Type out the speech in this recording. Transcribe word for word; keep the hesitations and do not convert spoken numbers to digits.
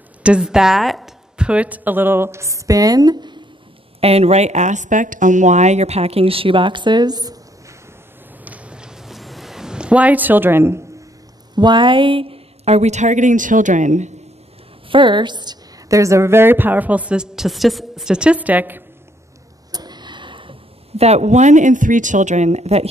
Does that put a little spin and right aspect on why you're packing shoeboxes? Why children? Why are we targeting children? First, there's a very powerful statistic that one in three children that